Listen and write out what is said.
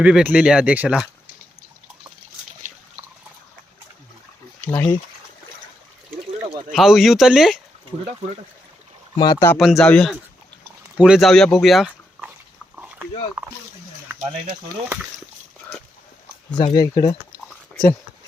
बी भेटलेली आहे अध्यक्षाला. नाही, हा ही उचलली. मग आता आपण जाऊया पुढे, जाऊया, बघूया. जाऊया इकडं, चल.